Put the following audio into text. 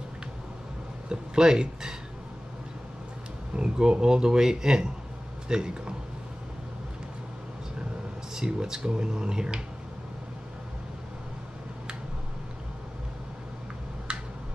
The plate will go all the way in. There you go. So, see what's going on here.